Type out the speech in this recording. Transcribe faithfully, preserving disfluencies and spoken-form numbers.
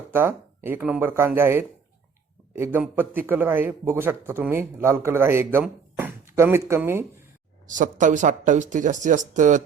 शकता, एक नंबर कांदे आहेत. एकदम पत्ती कलर आहे, बघू शकता तुम्ही, लाल कलर आहे एकदम. कमीत कमी सत्तावीस अठ्ठावीस ते जास्तीत जास्त.